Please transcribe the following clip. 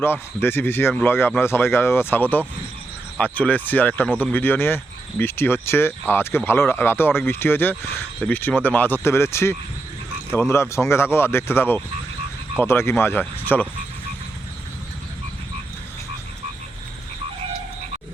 দেশি fishing and ব্লগে আপনাদের সবাইকে আরেকবার স্বাগত। আজ চলে এসেছি আর একটা নতুন ভিডিও নিয়ে। বৃষ্টি হচ্ছে, আর আজকে ভালো রাতেও অনেক বৃষ্টি হয়েছে, তো বৃষ্টির মধ্যে মাছ ধরতে বেরোচ্ছি। তো বন্ধুরা সঙ্গে থাকো আর দেখতে থাকো কতটা কি মাছ হয়। চলো।